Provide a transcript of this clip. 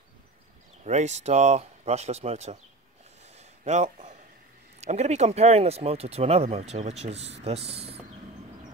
Racerstar brushless motor. Now, I'm going to be comparing this motor to another motor, which is this.